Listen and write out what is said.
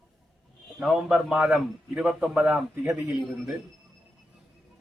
November மாதம் 29ஆம் திகதியில் இருந்து.